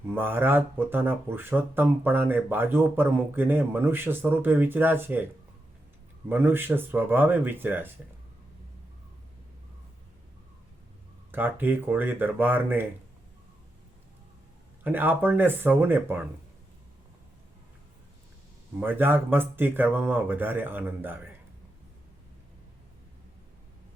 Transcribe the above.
મહારાજ પોતાના પુરુષોત્તમપણાને બાજુ પર મૂકીને મનુષ્ય સ્વરૂપે વિચર્યા છે, મનુષ્ય સ્વભાવે વિચર્યા છે. કાઠી કોળી દરબારને અને આપણને સૌને પણ મજાક મસ્તી કરવામાં વધારે આનંદ આવે.